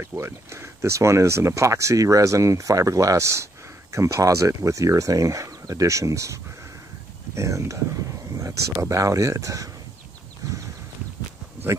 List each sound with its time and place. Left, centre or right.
0.0 s speech: right
8.8 s speech: right